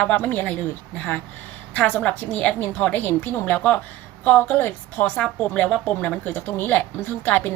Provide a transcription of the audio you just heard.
ว่าไม่มีอะไรเลยนะคะ ค่ะสำหรับคลิปนี้แอดมินพอได้เห็นพี่หนุ่มแล้วก็เลยพอทราบปมแล้วว่าปมนะมันเกิดจากตรงนี้แหละมันถึงกลายเป็น